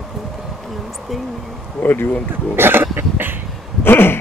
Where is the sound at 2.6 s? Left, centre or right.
Right.